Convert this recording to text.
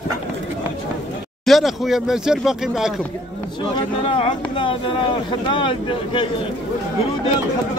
مازال أخويا مازال باقي معكم. شوف هذا راه عبد الله، هذا راه خضار.